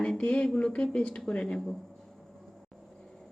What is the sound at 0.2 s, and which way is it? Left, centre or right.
Speech, left.